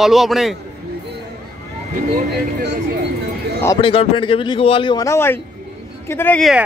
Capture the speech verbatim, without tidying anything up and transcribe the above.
लो अपने अपनी गर्लफ्रेंड के भी लिखवा लियो है ना भाई। कितने की है?